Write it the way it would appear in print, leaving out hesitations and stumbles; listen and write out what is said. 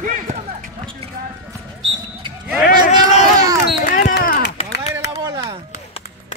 Al aire la bola.